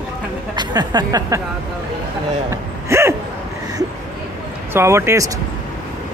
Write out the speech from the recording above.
So our taste.